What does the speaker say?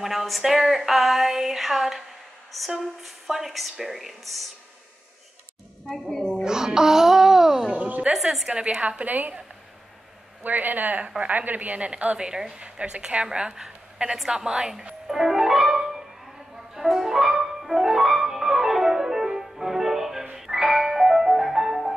When I was there, I had some fun experience. Hi, Chris. Oh! This is gonna be happening. We're in a, or I'm gonna be in an elevator. There's a camera, and it's not mine.